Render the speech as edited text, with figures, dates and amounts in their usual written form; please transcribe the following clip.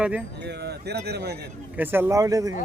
13-13 महिने. कशाला लावले?